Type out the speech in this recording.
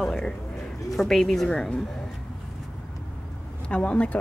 Color for baby's room. I want like a